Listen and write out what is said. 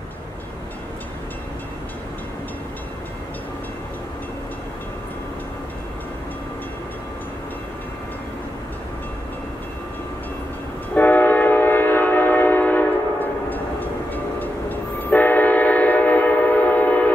(no speech)